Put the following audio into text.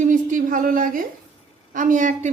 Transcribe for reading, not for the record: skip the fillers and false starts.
মিষ্টি ভালো লাগে। আমি 1।